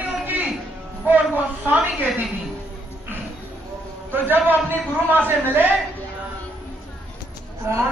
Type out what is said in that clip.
उनकी, वो उनको स्वामी कहती थी। तो जब वो अपनी गुरु माँ से मिले तो उन्होंने।